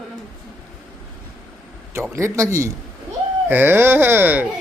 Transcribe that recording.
Chocolate নাকি? হ্যাঁ।